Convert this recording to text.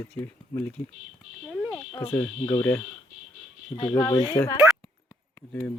मुलगी कसं गौऱ्या बैलचं.